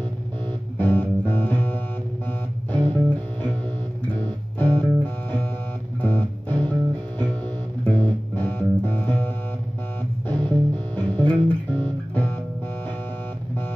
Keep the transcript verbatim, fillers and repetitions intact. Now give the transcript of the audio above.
(no speech)